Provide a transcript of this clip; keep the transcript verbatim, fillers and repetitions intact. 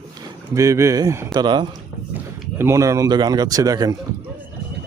বেয়ে বেয়ে তারা মনের আনন্দে গান গাচ্ছে, দেখেন।